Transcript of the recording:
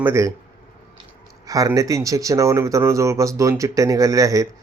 मध्ये हरणे 301 नावानं मित्रांनो जवळपास दोन चिठ्ठ्या निघालेल्या आहेत.